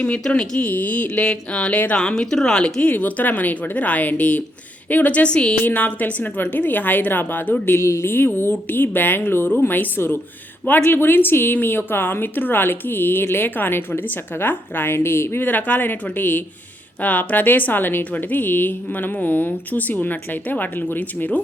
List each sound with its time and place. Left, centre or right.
0.0 s a woman's voice: left
1.2 s speech: centre
1.7 s a woman's voice: left
2.0 s speech: centre
2.9 s a woman's voice: left
7.7 s a woman's voice: left